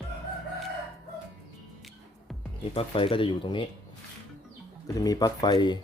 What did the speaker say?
นี่ปลั๊กไฟก็จะอยู่ตรงนี้ ก็จะมีปลั๊กไฟ